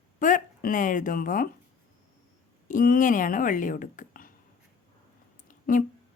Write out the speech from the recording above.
പ് എന്ന് എഴുതുമ്പോൾ ഇങ്ങനെയാണ് വള്ളി കൊടുക്കുക. ഇനി.